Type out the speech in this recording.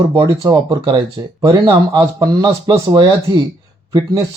बॉडीचा वापर करायचे. परिणाम, आज 50+ वयातही फिटनेस.